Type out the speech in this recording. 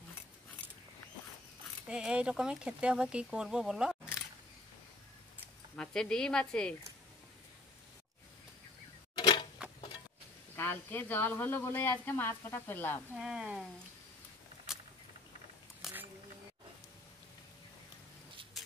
এইরকমই খেতে হবে, কি করব বলো। মাছের ডিম আছে। কালকে জল হলো বলে আজকে মাছ কটা পেলাম। হ্যাঁ।